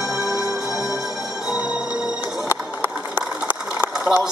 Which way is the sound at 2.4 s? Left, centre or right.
Right.